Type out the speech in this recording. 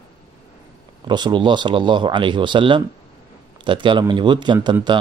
Rasulullah sallallahu alaihi wasallam tatkala menyebutkan tentang